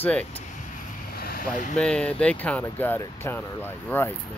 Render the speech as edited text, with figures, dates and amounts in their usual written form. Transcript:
Sect. Like, man, they kind of got it kind of like right, man.